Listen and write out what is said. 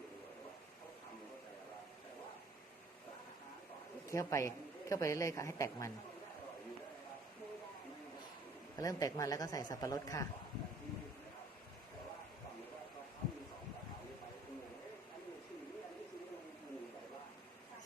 เคี่ยวไปเคี่ยวไปเรื่อยๆค่ะให้แตกมัน พอเริ่มแตกมันแล้วก็ใส่สับปะรดค่ะ